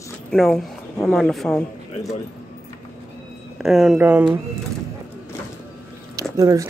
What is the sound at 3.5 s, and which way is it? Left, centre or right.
Speech, centre.